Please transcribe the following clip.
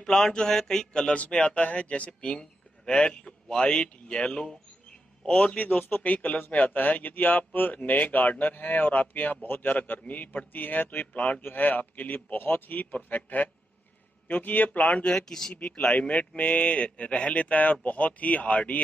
Plant जो है कई कलर्स में आता है, जैसे pink, red, white, yellow और भी दोस्तों कई कलर्स में आता है। यदि आप नए गार्डनर हैं और आपके यहाँ बहुत ज़्यादा गर्मी पड़ती है तो ये प्लांट जो है आपके लिए बहुत ही परफेक्ट है, क्योंकि ये प्लांट जो है किसी भी क्लाइमेट में रह लेता है और बहुत ही हार्डी।